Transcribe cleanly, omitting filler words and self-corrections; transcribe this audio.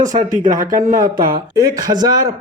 साठी ग्राहकांना आता 1000.